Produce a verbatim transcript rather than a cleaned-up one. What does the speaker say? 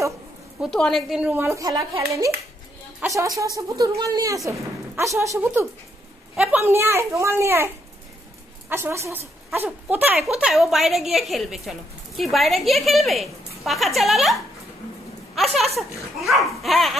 ভুতু অনেকদিন রুমাল খেলা খেলেনি। আসো আসো আসো ভুতু, রুমাল নিয়ে আসো, আসো আসো ভুতু, এপম নিয়ে আয়, রুমাল নিয়ে আয়। আসো আসো আসো আসো। কোথায় কোথায়? ও বাইরে গিয়ে খেলবে। চলো, কি বাইরে গিয়ে খেলবে? পাখা চালালো। আসো আসো, হ্যাঁ।